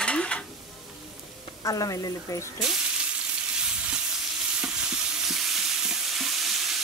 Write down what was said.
అల్లం వెల్లుల్లి పేస్టు.